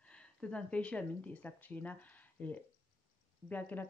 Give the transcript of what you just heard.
Chu chuan facial min tih sak thin a, ih biakina.